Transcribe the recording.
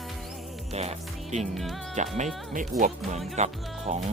แต่กิ่งจะไม่อวบเหมือนกับของ